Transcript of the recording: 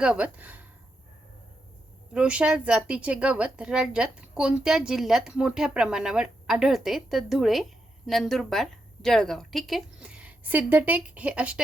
गवत, रोशाळ जातीचे गवत राज्यात कोणत्या जिल्ह्यात मोठ्या प्रमाणावर आढळते? तर धुळे, नंदुरबार, जळगाव. ठीक आहे. सिद्धटेक हे अष्ट.